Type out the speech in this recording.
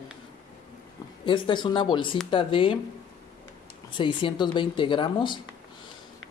Esta es una bolsita de 620 gramos.